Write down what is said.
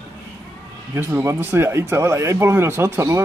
Dios, pero ¿cuántos hay ahí, chaval? Ahí hay por lo menos 8, 9.